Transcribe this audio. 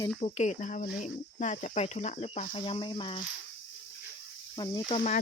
เห็นปูเกตนะคะ วันนี้น่าจะไปธุระหรือเปล่าคะยังไม่มา วันนี้ก็มา